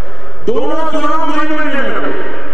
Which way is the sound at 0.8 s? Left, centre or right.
Centre.